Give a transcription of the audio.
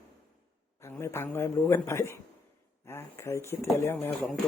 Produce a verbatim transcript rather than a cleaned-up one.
พังไม่พังก็ให้รู้กันไป นะใครคิดจะเลี้ยงแมวสองตัว